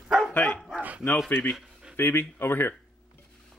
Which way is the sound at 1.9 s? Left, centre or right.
Left.